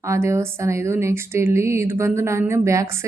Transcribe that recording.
ಆ ದೇವಸ್ಥಾನ ಇದು. ನೆಕ್ಸ್ಟ್ ಇಲ್ಲಿ ಇದು ಬಂದು ನಾನು ಬ್ಯಾಕ್.